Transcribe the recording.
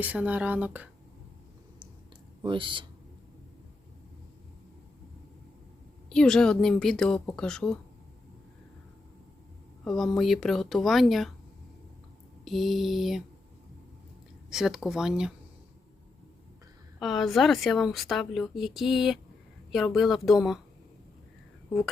На ранок. Ось. І вже одним відео покажу вам мої приготування і святкування. А зараз я вам вставлю, які я робила вдома. В